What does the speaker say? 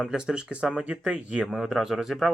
Для стрижки саме дітей є. Ми одразу розібрали.